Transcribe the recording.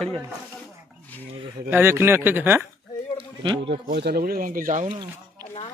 ହଁ। 45 ଯାଉନ।